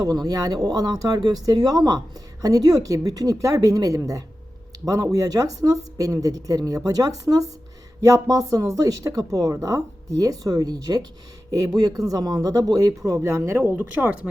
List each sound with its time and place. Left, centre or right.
0.0 s speech: right